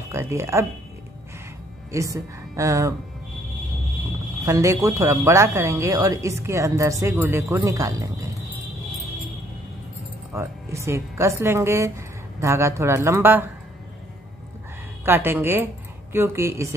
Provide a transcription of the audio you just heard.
कर दिया। अब इस फंदे को थोड़ा बड़ा करेंगे और इसके अंदर से गोले को निकाल लेंगे और इसे कस लेंगे। धागा थोड़ा लंबा काटेंगे क्योंकि इसे।